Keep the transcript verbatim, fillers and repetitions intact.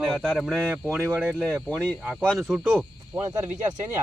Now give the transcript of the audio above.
અત્યારે હમણે પોણી વળે એટલે પોણી હાંકવાનું છૂટું. પણ અત્યારે વિચાર છે નહીં.